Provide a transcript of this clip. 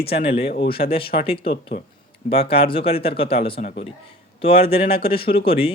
চ্যানেলে ঔষধের সঠিক তথ্য বা কার্যকারিতার কথা আলোচনা করি। তো আর দেরি না করে শুরু করি।